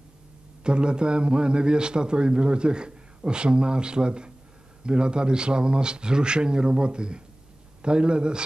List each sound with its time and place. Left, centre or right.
0.7 s a man's voice: right